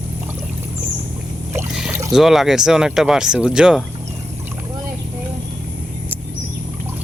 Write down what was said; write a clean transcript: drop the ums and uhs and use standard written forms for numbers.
জল আগের চেয়ে অনেকটা বাড়ছে, বুঝছো?